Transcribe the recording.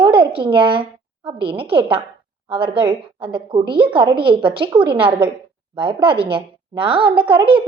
இருக்கீங்க அப்படின்னு கேட்டான். அவர்கள் அந்த கொடிய கரடியை பற்றி கூறினார்கள். பயப்படாதீங்க, நான் அந்த கரடியை